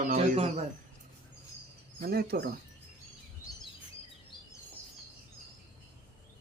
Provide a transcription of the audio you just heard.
ತಿಳ್ಕೊಂಡು ಬರ್ರಿ. ಮನೆ ತೋರು.